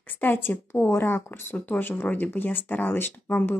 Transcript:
Кстати, по ракурсу тоже вроде бы я старалась, чтобы вам было